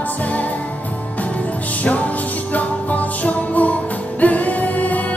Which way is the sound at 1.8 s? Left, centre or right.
Left.